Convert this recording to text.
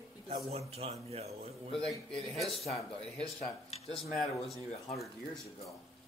At one time, yeah. But like, in his time, though, in his time, doesn't matter, it wasn't even 100 years ago.